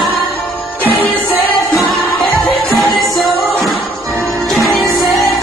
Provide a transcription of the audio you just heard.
Can you save my every dirty soul? Can you save?